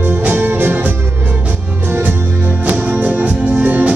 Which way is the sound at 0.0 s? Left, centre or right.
Right.